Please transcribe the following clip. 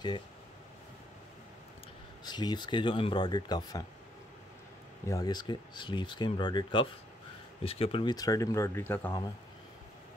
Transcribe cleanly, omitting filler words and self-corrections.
के स्लीव्स के जो एम्ब्रॉयडर्ड कफ हैं, ये आगे इसके स्लीव्स के एम्ब्रॉयडर्ड कफ, इसके ऊपर भी थ्रेड एम्ब्रॉयडरी का काम है।